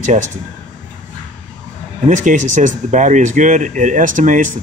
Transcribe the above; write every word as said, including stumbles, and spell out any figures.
Tested. In this case, it says that the battery is good. It estimates that